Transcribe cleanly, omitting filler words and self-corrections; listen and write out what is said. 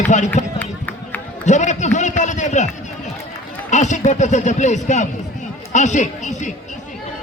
সবাই একটু জোরে তালি দিই আমরা। Ashik Bhattacharya, please come. Ashik.